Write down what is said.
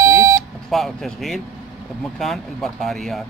Switch اطفاء وتشغيل بمكان البطاريات.